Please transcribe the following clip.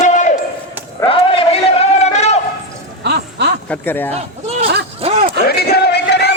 రావాలి, బయలుదేరి రావాలి అందరూ. కట్ కర్యా. రెడ్డిచర్ల.